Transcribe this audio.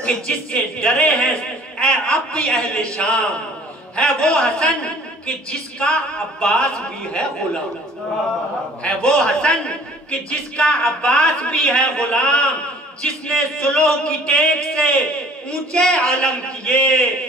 कि जिससे डरे हैं ऐ अब भी अहले शाम, है वो हसन कि जिसका अब्बास भी है गुलाम, है वो हसन कि जिसका अब्बास भी है गुलाम, जिसने सुलह की टेक से ऊंचे आलम किए।